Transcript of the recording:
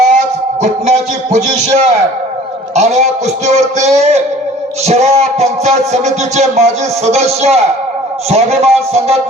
घुटण्याची position आणि या कुस्तीवरती शिराळा पंचायत समितीचे माजी सदस्य, स्वाभिमान संघटना.